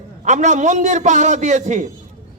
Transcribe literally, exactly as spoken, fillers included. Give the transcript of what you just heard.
আমরা মন্দির পাহারা দিয়েছি।